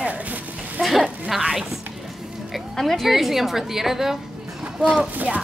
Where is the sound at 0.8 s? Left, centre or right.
Centre.